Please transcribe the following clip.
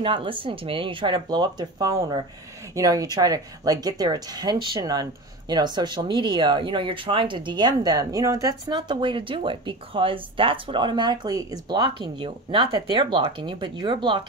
Not listening to me? And you try to blow up their phone, or, you know, you try to like get their attention on, you know, social media, you know, you're trying to DM them. You know, that's not the way to do it, because that's what automatically is blocking you. Not that they're blocking you, but you're blocking.